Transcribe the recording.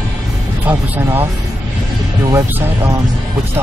5% off your website on Wix.